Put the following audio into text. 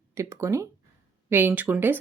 తిప్పుకొని వేయించుకుంటే.